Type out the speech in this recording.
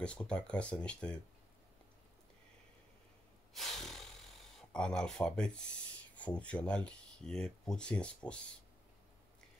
Crescut acasă niște analfabeți funcționali e puțin spus.